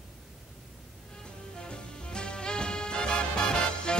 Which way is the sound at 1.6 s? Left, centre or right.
Left.